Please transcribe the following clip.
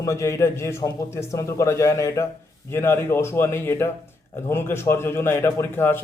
যে এইটা যে সম্পত্তি স্থানান্তর করা যায় না, এটা যে নারীর অসুয়া নেই, এটা ধনুকের স্বর যোজনা, এটা পরীক্ষা আসে।